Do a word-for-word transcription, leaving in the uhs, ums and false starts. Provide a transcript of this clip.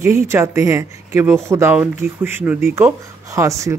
यही चाहते हैं कि वो खुदा उनकी खुशनुदी को हासिल।